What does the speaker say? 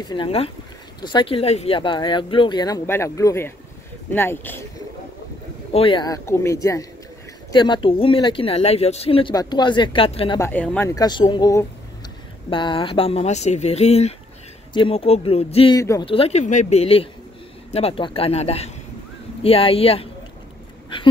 Na nga tosalaki live ya Gloria na mobali ya Gloria Nike oyo ya comédien tema. Towumelaki na live ya tosoki neti ba 3 h 4 na ba Herman Kasongo, ba mama Séverine, ye moko Glodi. Donc tozalaki vraiment ebele na bato ya Canada yaya.